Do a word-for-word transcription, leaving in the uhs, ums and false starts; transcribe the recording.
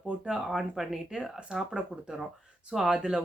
போட்டு ஆன் பண்ணிவிட்டு சாப்பிட கொடுத்துறோம். ஸோ அதில்.